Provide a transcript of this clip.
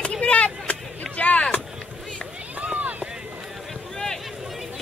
Keep it up. Good job.